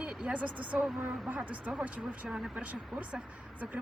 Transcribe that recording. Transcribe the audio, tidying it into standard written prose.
Я застосовую багато з того, що вивчила на перших курсах, зокрема.